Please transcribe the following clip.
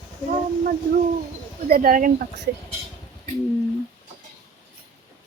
মধু, ওদের ড্রাগন পাকছে।